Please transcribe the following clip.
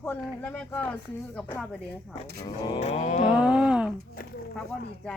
คนแล้วแม่ก็ซื้อกับข้าวไปเลี้ยงเขา อ๋อ เขาก็ดีใจ